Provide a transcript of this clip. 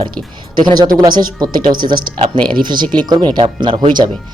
আর কি। তো এখানে যতগুলো আছে প্রত্যেকটা হচ্ছে জাস্ট আপনি রিফ্রেশে ক্লিক করবেন, এটা আপনার হয়ে যাবে।